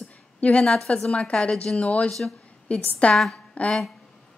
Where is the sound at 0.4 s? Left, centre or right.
Left.